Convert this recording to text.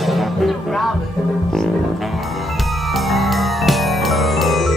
The Robbers.